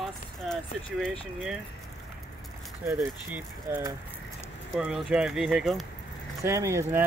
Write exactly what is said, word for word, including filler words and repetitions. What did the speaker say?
Uh, situation here. It's rather cheap uh, four-wheel drive vehicle. Sammy is an